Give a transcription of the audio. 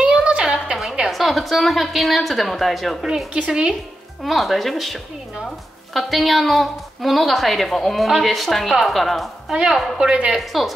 用のじゃなくてもいいんだよね。そう、普通の100均のやつでも大丈夫。これ行き過ぎ？まあ大丈夫っしょ。いいの？勝手に物が入れば重みで下に行くから。あ、じゃあこれで。そう。